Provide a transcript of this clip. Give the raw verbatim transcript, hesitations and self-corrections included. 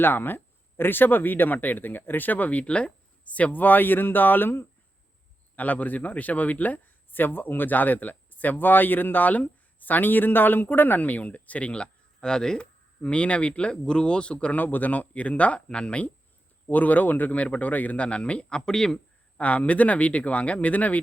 இல்லாமல் ரிஷப வீடை மட்டும் எடுத்துங்க. ரிஷப வீட்டில் செவ்வாய் இருந்தாலும் நல்லா புரிஞ்சுக்கணும். ரிஷப வீட்டில் செவ்வாய், உங்கள் ஜாதகத்தில் செவ்வாய் இருந்தாலும் சனி இருந்தாலும் கூட நன்மை உண்டு, சரிங்களா? அதாவது மீன வீட்டில் குருவோ சுக்கிரனோ புதனோ இருந்தால் நன்மை, ஒருவரோ ஒன்றுக்கு மேற்பட்டவரோ இருந்தால் நன்மை. அப்படியே மிதுன வீட்டுக்கு வாங்க. மிதுன வீட்டில்.